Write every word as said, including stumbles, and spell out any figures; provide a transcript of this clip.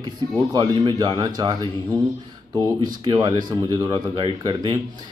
किसी और कॉलेज में जाना चाह रही हूँ, तो इसके हवाले से मुझे थोड़ा सा गाइड कर दें।